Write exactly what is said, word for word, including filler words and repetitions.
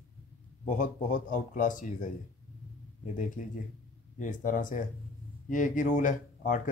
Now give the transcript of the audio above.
बहुत बहुत out class चीज़ है ये। ये देख लीजिए, ये इस तरह से है। ये एक ही रूल है, आठ।